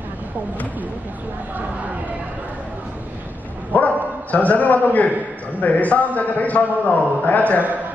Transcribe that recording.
報名表嘅 QR code。好啦，場上嘅運動員準備你三隻嘅比賽舞蹈，第一隻。